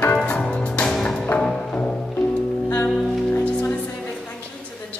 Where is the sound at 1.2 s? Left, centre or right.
Centre.